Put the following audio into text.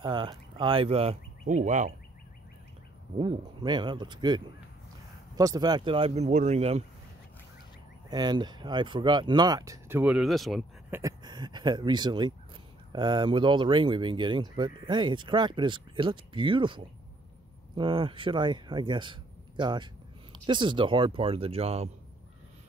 Oh, wow. Ooh, man, that looks good. Plus the fact that I've been watering them, and I forgot not to water this one recently, with all the rain we've been getting. But hey, it's cracked, but it looks beautiful. Should I guess, gosh, this is the hard part of the job.